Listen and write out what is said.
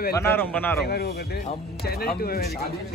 बना रहा हूँ, बना रहा हूँ।